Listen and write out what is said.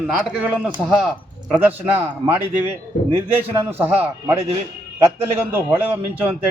ನಾಟಕಗಳನ್ನು ಸಹ ಪ್ರದರ್ಶನ ಮಾಡಿದ್ದೀವಿ, ನಿರ್ದೇಶನನೂ ಸಹ ಮಾಡಿದ್ದೀವಿ. ಕತ್ತಲಿಗೊಂದು ಹೊಳೆವ ಮಿಂಚು ಅಂತ.